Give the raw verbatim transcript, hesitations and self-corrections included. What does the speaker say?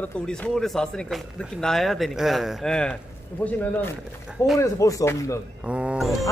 또 우리 서울에서 왔으니까 느낌 나야 되니까. 예. 예. 보시면은 서울에서 볼 수 없는. 어.